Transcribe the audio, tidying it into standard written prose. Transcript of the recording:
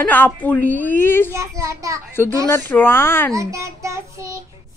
Ano, a police? Yes, So do not run.